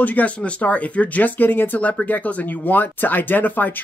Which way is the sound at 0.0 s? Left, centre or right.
Left.